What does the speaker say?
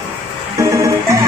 (no speech)